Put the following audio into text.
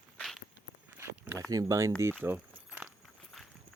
Kasi yung bangin dito,